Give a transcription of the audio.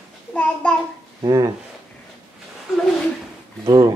Dada. Boom.